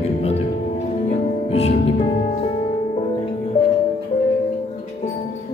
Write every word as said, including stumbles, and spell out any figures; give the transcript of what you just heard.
Bilmədim, üzürlü.